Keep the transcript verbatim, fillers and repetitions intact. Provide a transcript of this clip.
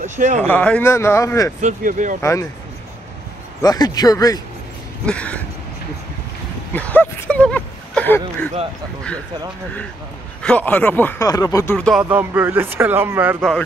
Şey alıyor. Aynen abi. Sırf göbeği orada. Hani. Lan göbek. Ne yaptın ama? Abi burada, burada selam veriyorsun abi. Araba araba durdu, adam böyle selam verdi.